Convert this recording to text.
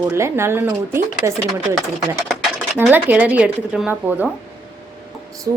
போடல, நல்லெண்ணெய் ஊற்றி பெசரி மட்டும் வச்சுருக்கிறேன். நல்லா கிளறி எடுத்துக்கிட்டோம்னா போதும்.